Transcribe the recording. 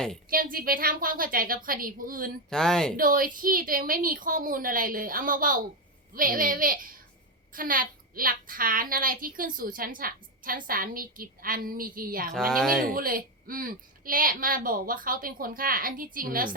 ยังสิไปทำความเข้าใจกับคดีผู้อื่น ใช่ โดยที่ตัวเองไม่มีข้อมูลอะไรเลย เอามาเว้าเวะเวะเวะขนาดหลักฐานอะไรที่ขึ้นสู่ชั้นศาลมีกี่อันมีกี่อย่าง ใช่ มันยังไม่รู้เลย และมาบอกว่าเขาเป็นคนฆ่า อันที่จริงแล้ว